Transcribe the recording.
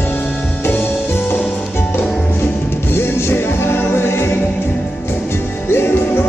Shade Highway.